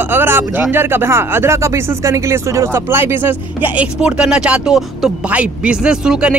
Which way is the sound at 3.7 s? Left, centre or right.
Centre.